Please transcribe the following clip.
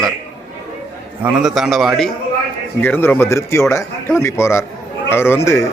ஆனந்த தாண்டவம் ஆடி இங்கேருந்து ரொம்ப திருப்தியோடு கிளம்பி போகிறார். அவர் வந்து.